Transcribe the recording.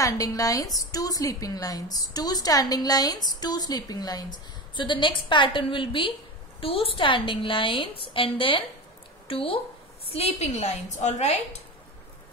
Standing lines, 2 sleeping lines, 2 standing lines, 2 sleeping lines. So the next pattern will be 2 standing lines and then 2 sleeping lines. Alright.